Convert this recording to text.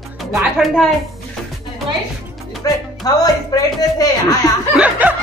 का ठंडा है? स्प्राइट। स्प्राइट। हाँ, वो स्प्राइट देथे, आ, आ।